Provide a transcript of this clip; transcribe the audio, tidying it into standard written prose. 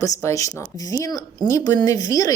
Безпечно. Він ніби не вірить.